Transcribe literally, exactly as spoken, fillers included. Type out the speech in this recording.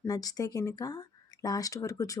నచ్చితే కనుక లాస్ట్ వరకు చూ.